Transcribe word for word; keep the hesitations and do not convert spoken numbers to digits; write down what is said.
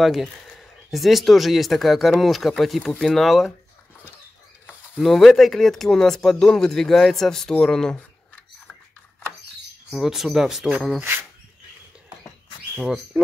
Здесь тоже есть такая кормушка по типу пенала. Но в этой клетке у нас поддон выдвигается в сторону. Вот сюда, в сторону. Вот.